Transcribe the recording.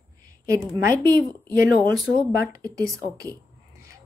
It might be yellow also, but it is okay.